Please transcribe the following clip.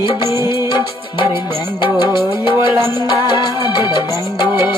ಮರಿಲ್ಯಂಗೋ ಇವಳನ್ನ ಬಿಡಲಂಗೋ.